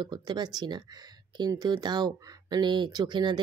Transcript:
করতে পারছি না, কিন্তু তাও মানে চোখে না।